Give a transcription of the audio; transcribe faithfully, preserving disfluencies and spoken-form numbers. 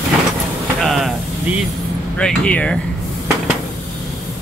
Uh, these right here.